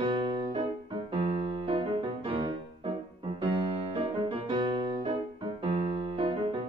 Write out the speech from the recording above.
(no speech)